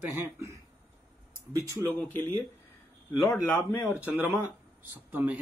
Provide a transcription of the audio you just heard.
हैं बिच्छू लोगों के लिए। लॉर्ड लाभ में और चंद्रमा सप्तम में।